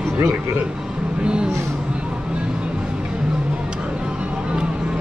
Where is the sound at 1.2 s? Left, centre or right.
Right.